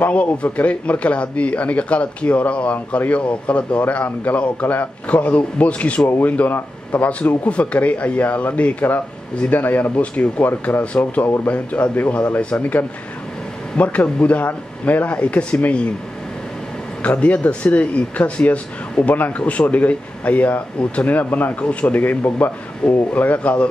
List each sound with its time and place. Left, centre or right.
0.0 s speech: left
12.4 s speech: left
13.7 s speech: left
17.0 s speech: left